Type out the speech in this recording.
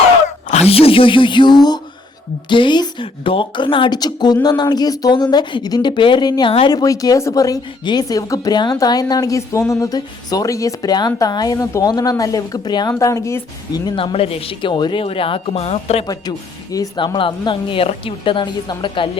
അയ്യോ ഗേസ്, ഡോക്ടറിനെ അടിച്ച് കൊന്നെന്നാണ് ഗേസ് തോന്നുന്നത്. ഇതിന്റെ പേര് ഇനി ആര് പോയി കേസ് പറയും ഗേസ്? ഇവക്ക് ഭ്രാന്തായെന്നാണ് ഗേസ് തോന്നുന്നത്. സോറി ഗേസ്, ഭ്രാന്തായെന്ന് തോന്നണമെന്നല്ല, ഇവക്ക് ഭ്രാന്താണ് ഗേസ്. ഇനി നമ്മളെ രക്ഷിക്കാൻ ഒരേ ഒരാൾക്ക് മാത്രമേ പറ്റൂ ഗേസ്. നമ്മൾ അന്ന് അങ്ങ് ഇറക്കി വിട്ടതാണ് ഗേസ് നമ്മുടെ കല്യാണം.